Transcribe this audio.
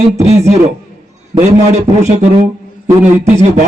30. ದಯಮಾಡಿ ಪೋಷಕರು ಇವನು ಇತ್ತೀಚೆಗೆ.